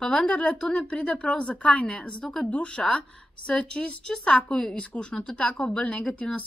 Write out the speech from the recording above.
Pa vendarle to ne pride prav, zakaj ne? Zato, ker duša se čez vsako izkušnjo, tudi tako bolj negativno.